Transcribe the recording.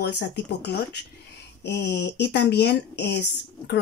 Bolsa tipo clutch y también es.